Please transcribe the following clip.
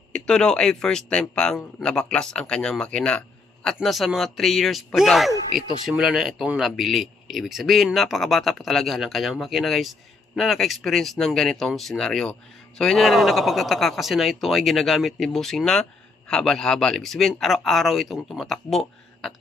Ito daw ay first time pang nabaklas ang kanyang makina. At nasa mga 3 years pa daw ito simula na itong nabili. Ibig sabihin, napakabata pa talaga ng kanyang makina guys na naka-experience ng ganitong senaryo. So hindi na rin nakapagtataka kasi na ito ay ginagamit ni Bossing na habal-habal. Ibig sabihin, araw-araw itong tumatakbo. At